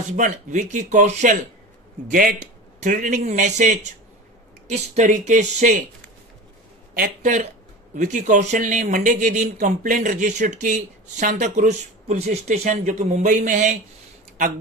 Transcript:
Husband Vicky Kaushal get threatening message. इस तरीके से एक्टर विकी कौशल ने मंडे के दिन कंप्लेंट रजिस्टर्ड की Santa cruise police station जो कि मुंबई में है।